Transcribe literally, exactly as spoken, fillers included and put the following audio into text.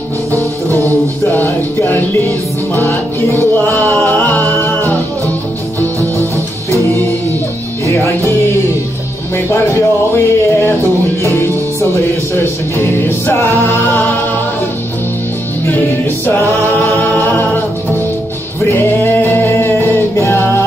Трудоголизма игла. Ты и они, мы порвем и эту нить. Слышишь, Миша, Миша, время.